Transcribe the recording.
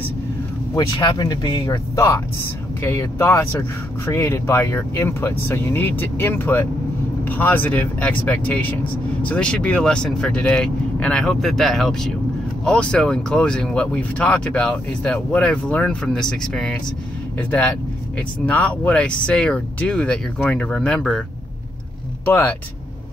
Which happen to be your thoughts. Okay, your thoughts are created by your input. So you need to input positive expectations. So this should be the lesson for today, and I hope that that helps you. Also, in closing, what we've talked about is that what I've learned from this experience is that it's not what I say or do that you're going to remember, but